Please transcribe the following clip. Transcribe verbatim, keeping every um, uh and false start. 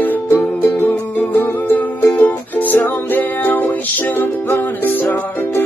Ooh, someday I wish upon a star.